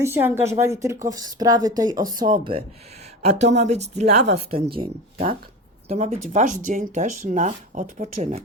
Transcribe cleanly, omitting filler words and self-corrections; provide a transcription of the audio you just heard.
Się angażowali tylko w sprawy tej osoby, a to ma być dla Was ten dzień, tak? To ma być Wasz dzień też na odpoczynek.